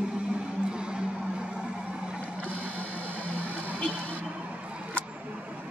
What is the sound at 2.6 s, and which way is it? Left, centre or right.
Vehicle, left.